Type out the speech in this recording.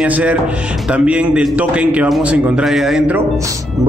A ser también del token que vamos a encontrar ahí adentro.